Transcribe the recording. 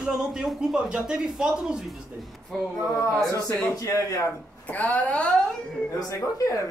Eu não tenho culpa, já teve foto nos vídeos dele. Nossa, eu sei qual que é, viado. Caralho! Eu sei qual que é.